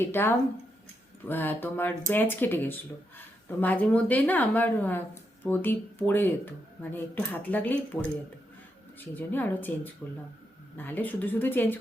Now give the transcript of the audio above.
এটা তোমার ব্যাচ কেটে গেছিলো, তো মাঝে মধ্যেই না আমার প্রদীপ পড়ে যেত, মানে একটু হাত লাগলেই পড়ে যেত, সেই জন্যই আরও চেঞ্জ করলাম, নাহলে শুধু শুধু চেঞ্জ।